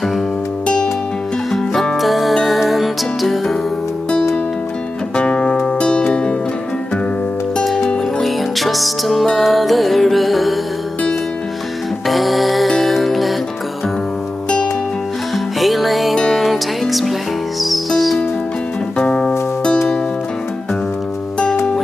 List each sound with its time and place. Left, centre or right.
1.5 s music: centre
5.1 s music: left
7.6 s music: centre
12.1 s music: centre
15.3 s music: centre
18.9 s music: centre